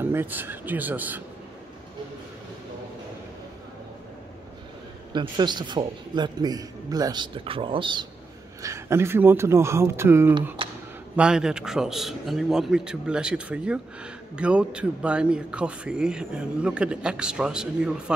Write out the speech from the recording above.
Meets Jesus. Then first of all, let me bless the cross. And if you want to know how to buy that cross and you want me to bless it for you, go to Buy Me a Coffee and look at the extras and you'll find.